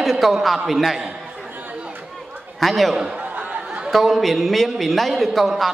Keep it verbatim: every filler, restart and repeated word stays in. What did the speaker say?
ឬកូនអត់វិន័យហើយញោម? កូនវាមានវិន័យឬកូនអត់?